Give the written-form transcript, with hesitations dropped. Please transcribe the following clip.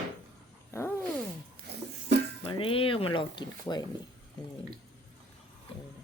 โอ้ มาเร็ว มาลองกินกล้วยนี่ นี่